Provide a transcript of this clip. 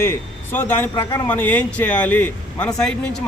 So దాని ప్రకారం మనం ఏం చేయాలి, మన సైడ్ నుంచి.